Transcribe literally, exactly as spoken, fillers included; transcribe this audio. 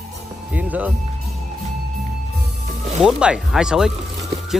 Chín rỡ bốn bảy hai sáu X. Chiếc.